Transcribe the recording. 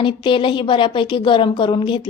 आणि तेलही बऱ्यापैकी गरम करून घेतलं.